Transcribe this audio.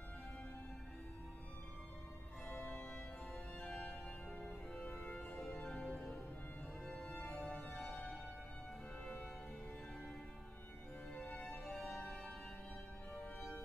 (no speech)